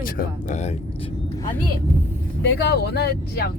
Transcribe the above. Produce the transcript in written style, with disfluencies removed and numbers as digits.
참, 아이고 참. 아니 내가 원하지 않고.